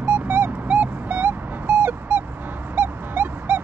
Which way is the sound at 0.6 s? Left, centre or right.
Right.